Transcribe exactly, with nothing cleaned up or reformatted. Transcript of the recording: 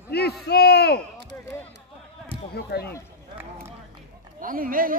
Isso! Correu, Carlinhos. Lá no meio.